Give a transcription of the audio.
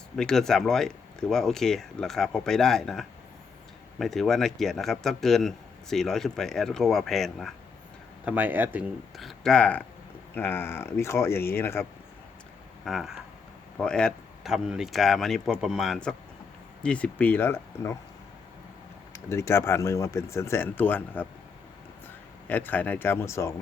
ไม่เกิน 300 ถือว่าโอเค ราคาพอไปได้นะ ไม่ถือว่าน่าเกลียดนะครับ ถ้าเกิน 400 ขึ้นไปแอดก็ว่าแพงนะ ทำไมแอดถึงกล้า วิเคราะห์อย่างนี้นะครับ พอแอดทำนาฬิกามานี่ก็ประมาณสัก 20 ปีแล้วแหละเนาะ นาฬิกาผ่านมือมาเป็นแสนๆตัวนะครับ แอดขายนาฬิกามือสอง